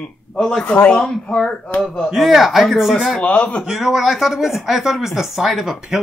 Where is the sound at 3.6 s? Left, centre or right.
Centre.